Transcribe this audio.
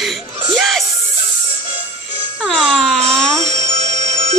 Yes! Aww.